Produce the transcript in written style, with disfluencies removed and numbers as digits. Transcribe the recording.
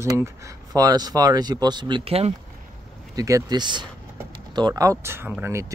Far as far as you possibly can to get this door out. I'm gonna need to